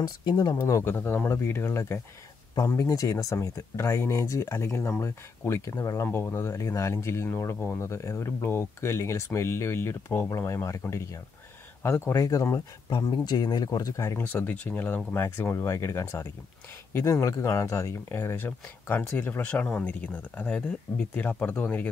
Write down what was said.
ഇന്ന് നമ്മൾ നോക്കുന്നത് നമ്മുടെ വീടുകളിലൊക്കെ പ്ലംബിങ് ചെയ്യുന്ന സമയത്ത് ഡ്രൈനേജ് അല്ലെങ്കിൽ നമ്മൾ കുളിക്കുന്ന വെള്ളം പോകുന്നത് അല്ലെങ്കിൽ നാലഞ്ചിലൂടെ പോകുന്നത് ഏതൊരു ബ്ലോക്ക് അല്ലെങ്കിൽ സ്മെല്ല് വലിയൊരു പ്രോബ്ലമായി മാറിക്കൊണ്ടിരിക്കുകയാണ്. അത് കുറേയൊക്കെ നമ്മൾ പ്ലംബിങ് ചെയ്യുന്നതിൽ കുറച്ച് കാര്യങ്ങൾ ശ്രദ്ധിച്ചു കഴിഞ്ഞാൽ അത് നമുക്ക് മാക്സിമം ഒഴിവാക്കിയെടുക്കാൻ സാധിക്കും. ഇത് നിങ്ങൾക്ക് കാണാൻ സാധിക്കും, ഏകദേശം കൺസീൽഡ് ഫ്ലഷാണ് വന്നിരിക്കുന്നത്. അതായത് ഭിത്തിയുടെ അപ്പുറത്ത് വന്നിരിക്കുന്നത്.